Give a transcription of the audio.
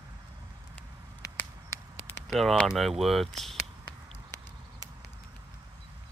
There are no words.